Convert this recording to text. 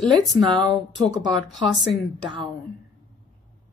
Let's now talk about passing down.